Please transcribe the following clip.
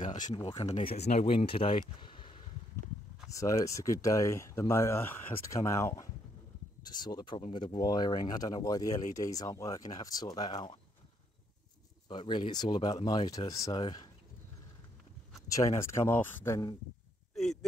I shouldn't walk underneath it. There's no wind today, so it's a good day. The motor has to come out to sort the problem with the wiring. I don't know why the LEDs aren't working. I have to sort that out. But really, it's all about the motor, so chain has to come off, then